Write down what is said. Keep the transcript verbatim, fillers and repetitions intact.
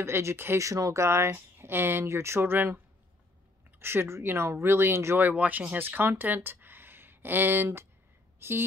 Educational guy, and your children should, you know, really enjoy watching his content. And he